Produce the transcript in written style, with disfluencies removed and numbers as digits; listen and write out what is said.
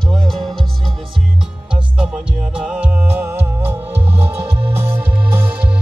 Duerme sin decir hasta mañana.